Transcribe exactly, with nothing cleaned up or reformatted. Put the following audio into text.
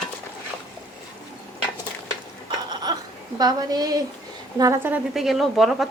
বাবারে, নাড়াচাড়া দিতে গেল বড়।